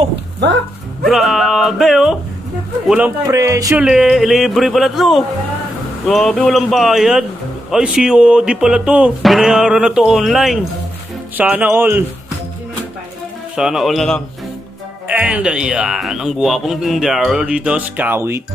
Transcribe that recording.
Ba? Grabe oh. Walang presyo, libre pala to. Grabe, walang bayad. Ay, COD pala to. Binayaran na to online. Sana all. Sana all na lang. And ayan, ang gwapong tindero dito sa Kawit.